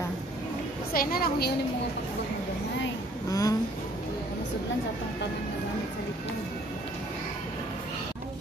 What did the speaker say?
Sa ina na akong iunin mo pagkabot mo gamay. Masudlan sa atong tanan nga gamit sa likod.